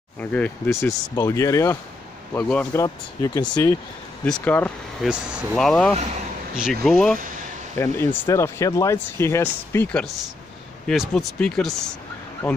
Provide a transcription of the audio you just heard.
Okay, this is Bulgaria, Blagoevgrad. You can see this car is Lada Zhigula, and instead of headlights, he has speakers. He has put speakers on.